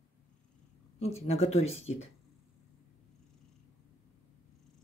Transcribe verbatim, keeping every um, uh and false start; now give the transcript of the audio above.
Видите, наготове сидит.